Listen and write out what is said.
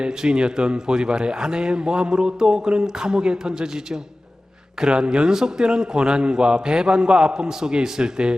주인이었던 보디발의 아내의 모함으로 또 그는 감옥에 던져지죠. 그러한 연속되는 고난과 배반과 아픔 속에 있을 때.